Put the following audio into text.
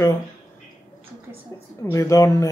Le donne.